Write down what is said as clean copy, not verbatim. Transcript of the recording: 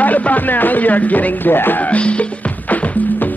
Right about now, you're getting down.